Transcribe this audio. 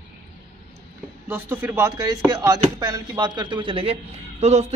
दोस्तों फिर बात करें इसके आगे के पैनल की बात करते हुए चलेंगे तो दोस्तों।